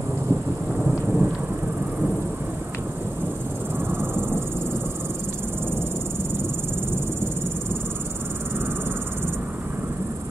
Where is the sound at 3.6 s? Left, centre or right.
Right.